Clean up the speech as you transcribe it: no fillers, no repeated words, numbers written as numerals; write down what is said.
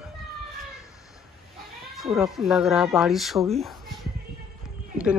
पूरा लग रहा बारिश होगी। दिन।